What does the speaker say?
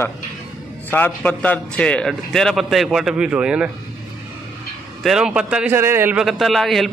7 पत्ता 6, 13 पत्ता एक पाटे फीट हो है ना। 13 में पत्ता की सर हेल्प कितना लागे, हेल्प।